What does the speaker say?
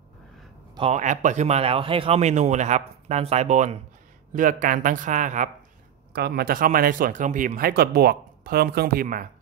พอแอปเปิดขึ้นมาแล้วให้เข้าเมนูนะครับ ด้านซ้ายบน เลือกการตั้งค่าครับ ก็มันจะเข้ามาในส่วนเครื่องพิมพ์ ให้กดบวกเพิ่มเครื่องพิมพ์มา